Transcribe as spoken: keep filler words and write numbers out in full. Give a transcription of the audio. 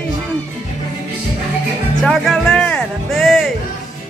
Tchau, galera. Beijo.